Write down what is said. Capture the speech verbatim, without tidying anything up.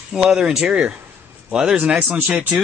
Leather interior. Leather's in excellent shape too.